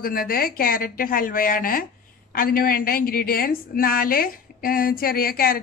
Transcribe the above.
പോകുന്നത് ക്യാരറ്റ് ഹൽവയാണ്. അതിനു വേണ്ട ഇൻഗ്രീഡിയൻസ്: 4 ചെറിയ ക്യാരറ്റ്.